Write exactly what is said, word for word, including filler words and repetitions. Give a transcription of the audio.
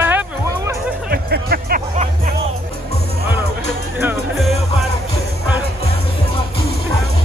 What happened? What? What? Hold on. Yeah.